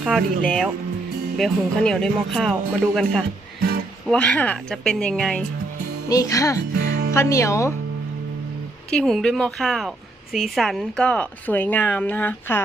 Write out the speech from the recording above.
ข้าวดีแล้ว เบลหุงข้าวเหนียวด้วยหม้อข้าวมาดูกันค่ะ ว่าจะเป็นยังไง นี่ค่ะข้าวเหนียว ที่หุงด้วยหม้อข้าว สีสันก็สวยงามนะคะ